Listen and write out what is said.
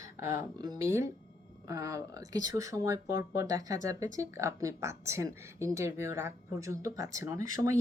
Mail কিছু সময় পর পর দেখা যাবে যে আপনি পাচ্ছেন, ইন্টারভিউর আগ পর্যন্ত পাচ্ছেন। অনেক সময়।